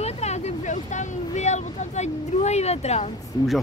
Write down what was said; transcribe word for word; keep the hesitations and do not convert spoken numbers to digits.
Vetránci, protože už tam vyjel odtamtud druhý vetránc. Úžasný.